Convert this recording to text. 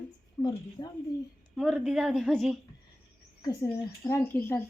मर्दी जाऊ दे. मुर्दी जाऊ दे माझी. कसं रांकेल.